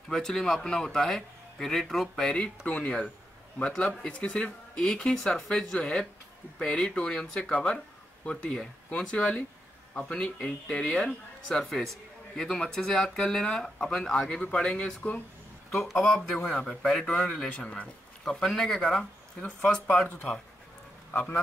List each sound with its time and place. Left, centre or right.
0.1 s speech: centre
2.3 s a man's voice: left
16.0 s speech: centre
18.2 s speech: centre